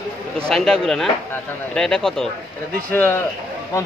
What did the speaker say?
তো সাইন্দা গুড়া না? এটা কত? এটা 250।